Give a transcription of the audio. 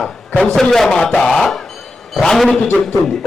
కౌసల్యామాత రామునికి చెప్తుంది.